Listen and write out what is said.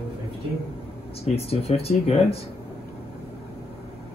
250. Speed's 250, good.